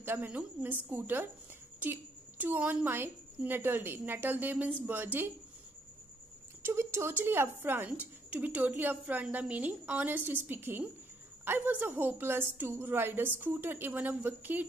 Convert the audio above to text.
ਦਿੱਤਾ ਮੈਨੂੰ, means scooter, to on my natal day. Natal day means birthday. To be totally upfront, to be totally upfront the meaning honestly speaking, I was a hopeless to ride a scooter even a.